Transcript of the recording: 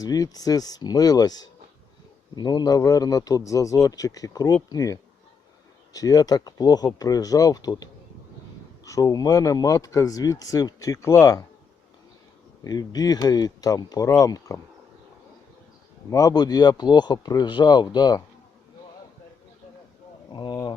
Звідси смилась. Ну, наверно, тут зазорчики крупні. Чи я так плохо прижав тут, що у мене матка звідси втекла і бігає там по рамкам. Мабуть, я плохо прижав, да. О.